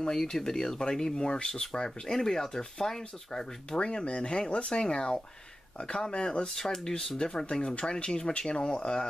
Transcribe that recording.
My YouTube videos, but I need more subscribers. Anybody out there, find subscribers, bring them in, let's hang out, comment, let's try to do some different things. I'm trying to change my channel.